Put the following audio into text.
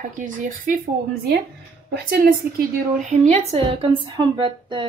كيجي خفيف ومزيان، وحتى الناس اللي كيديروا الحميات كنصحهم.